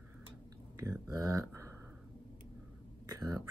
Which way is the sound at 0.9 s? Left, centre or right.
Right.